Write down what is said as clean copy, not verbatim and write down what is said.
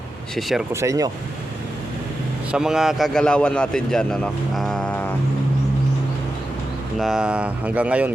Si-share ko sa inyo. Sa mga kagalawan natin dyan, ano, na hanggang ngayon.